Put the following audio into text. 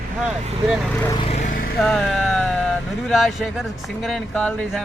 Nurivi Rajasekhar Singareni colliery.